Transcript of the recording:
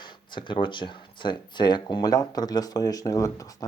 Це, коротше, цей акумулятор для сонячної електростанції.